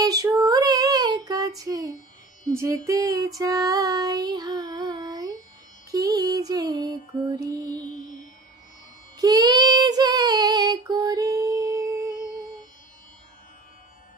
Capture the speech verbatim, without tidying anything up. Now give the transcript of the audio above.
সুরের কাছে যেতে চাই, হায় কি যে করি, কি যে করি।